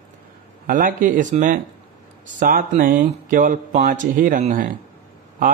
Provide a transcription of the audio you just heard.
हालांकि इसमें 7 नहीं केवल 5 ही रंग हैं।